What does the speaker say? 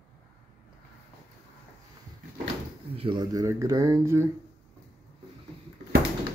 Geladeira grande.